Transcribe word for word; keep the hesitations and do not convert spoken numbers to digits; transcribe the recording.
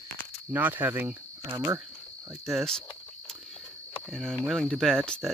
not having armor, like this. And I'm willing to bet that